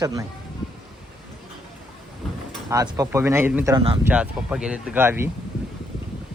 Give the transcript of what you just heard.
नाही. आज पप्पा बी नाहीत मित्रांनो आमच्या. आज पप्पा गेलेत गावी.